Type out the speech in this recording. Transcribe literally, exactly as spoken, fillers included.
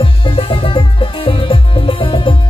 (no speech)